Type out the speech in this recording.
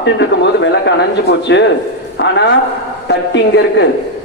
இருக்கும்போது விளக்கு அணைஞ்சு போச்சு. ஆனா தட்டு இங்க இருக்கு.